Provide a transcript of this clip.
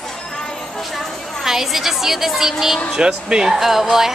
Hi, is it just you this evening? Just me. Oh, well, I